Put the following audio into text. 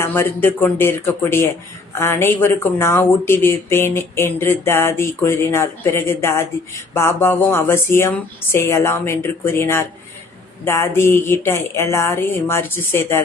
அமர்ந்து கொண்டிருக்கக்கூடிய அனைவருக்கும் நான் ஊட்டி வைப்பேன் என்று தாதி கூறினார். பிறகு தாதி பாபாவும் அவசியம் செய்யலாம் என்று கூறினார். தாதி கிட்ட எல்லாரையும் இமர்ஜ் செய்தார்.